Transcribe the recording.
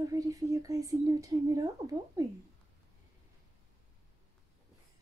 Ready for you guys in no time at all, won't we?